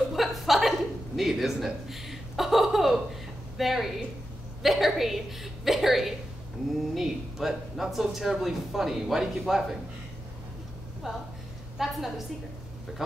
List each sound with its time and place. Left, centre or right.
0.1 s a sound: centre
3.5 s speech: centre
11.0 s a woman's voice: centre